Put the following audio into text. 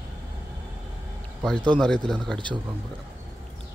പഴുത്തോന്ന് അറിയത്തില്ല, ഒന്ന് കടിച്ചു നോക്കാൻ പറയാം.